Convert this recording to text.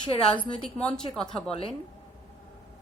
রাজনৈতিক মঞ্চে কথা বলেন।